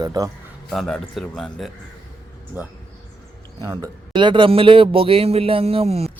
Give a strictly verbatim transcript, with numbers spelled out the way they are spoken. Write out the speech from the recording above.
കേട്ടോ. അതാണ്ട് അടുത്തൊരു പ്ലാന്റ് ഇതാ ഉണ്ട്. ചില ഡ്രമ്മിൽ ബൊഗയും വില്ല അങ്ങ്.